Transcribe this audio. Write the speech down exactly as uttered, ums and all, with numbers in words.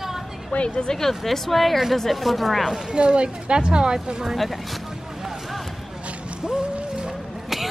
Wait, does it go this way or does it flip around? No, like, that's how I put mine. Okay.